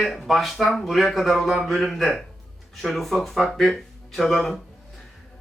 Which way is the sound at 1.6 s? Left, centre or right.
Centre.